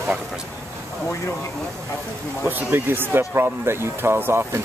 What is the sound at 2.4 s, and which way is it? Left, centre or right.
Speech, right.